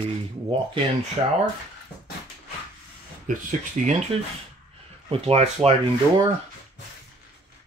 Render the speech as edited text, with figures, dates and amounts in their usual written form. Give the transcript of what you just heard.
The walk-in shower is 60 inches with glass sliding door.